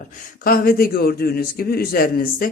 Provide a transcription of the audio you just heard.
Kahvede gördüğünüz gibi üzerinizde.